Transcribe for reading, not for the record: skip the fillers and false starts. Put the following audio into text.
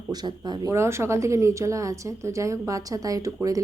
প্রসাদ পাবে। ওরাও সকাল থেকে নির্জলা আছে। তো যাই হোক, বাচ্চা তাই একটু করে দিলাম।